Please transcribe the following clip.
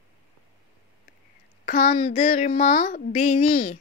Kandırma beni.